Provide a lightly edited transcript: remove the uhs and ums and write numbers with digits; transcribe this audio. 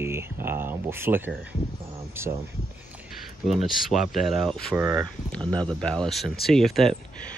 Will flicker. So we're going to swap that out for another ballast and see if that